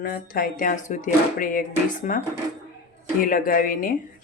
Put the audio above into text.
ન થાય ત્યાં સુધી આપણે એક ડીશમાં ઘી લગાવીને.